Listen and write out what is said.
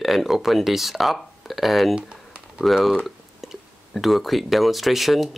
And open this up and we'll do a quick demonstration.